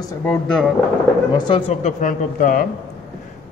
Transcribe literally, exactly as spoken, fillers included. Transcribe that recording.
About the muscles of the front of the arm.